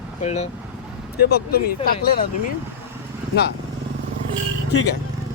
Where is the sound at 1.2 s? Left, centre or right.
Left.